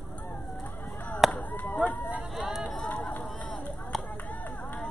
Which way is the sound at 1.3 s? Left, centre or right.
Left.